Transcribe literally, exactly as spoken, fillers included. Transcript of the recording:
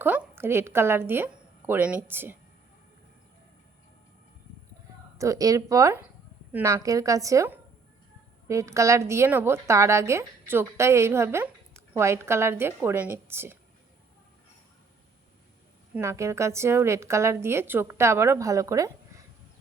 Red colour দিয়ে করে নিচ্ছি। তো এরপর নাকের কাছেও রেড কালার দিয়ে নেবো, তার আগে চোখটাই এইভাবে হোয়াইট কালার দিয়ে করে নিচ্ছি। নাকের কাছেও রেড কালার দিয়ে চোখটা আবারও ভালো করে।